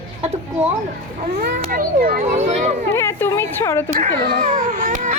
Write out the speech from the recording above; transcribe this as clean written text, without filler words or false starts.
এত কম। হ্যাঁ, তুমি ছড়ো, তুমি খেলো না।